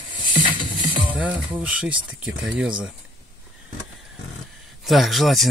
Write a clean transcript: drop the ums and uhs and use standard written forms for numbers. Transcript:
Да, глушись ты, китаёза. Так, желательно.